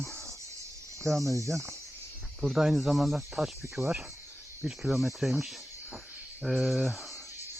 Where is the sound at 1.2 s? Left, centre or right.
Right.